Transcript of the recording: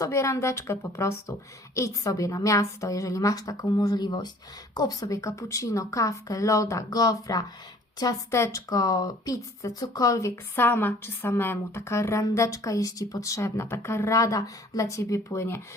Sobie randeczkę po prostu, idź sobie na miasto, jeżeli masz taką możliwość, kup sobie cappuccino, kawkę, loda, gofra, ciasteczko, pizzę, cokolwiek sama czy samemu. Taka randeczka jest Ci potrzebna, taka rada dla Ciebie płynie.